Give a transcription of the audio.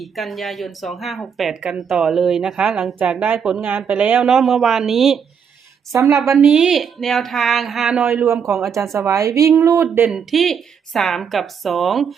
กันยายน 2568 กันต่อเลยนะคะ หลังจากได้ผลงานไปแล้วเนาะเมื่อวานนี้ สำหรับวันนี้แนวทางฮานอยรวมของอาจารย์ไสววิ่งลูดเด่นที่ 3 กับ 2